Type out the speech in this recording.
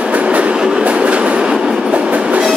(no speech)